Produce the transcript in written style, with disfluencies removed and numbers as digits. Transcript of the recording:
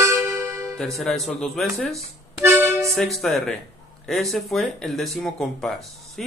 Tercera de sol dos veces. Sexta de re. Ese fue el décimo compás, ¿sí?